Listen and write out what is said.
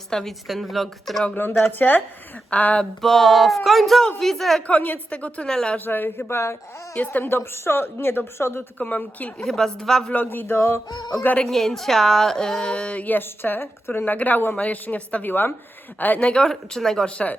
Wstawić ten vlog, który oglądacie, bo w końcu widzę koniec tego tunela, że chyba jestem do przodu, nie do przodu, tylko mam chyba z dwa vlogi do ogarnięcia jeszcze, które nagrałam, ale jeszcze nie wstawiłam. Czy najgorsze?